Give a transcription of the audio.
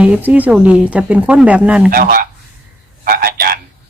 เอฟซีโชคดี จะเป็นคนแบบนั้นค่ะ แต่ว่าพระอาจารย์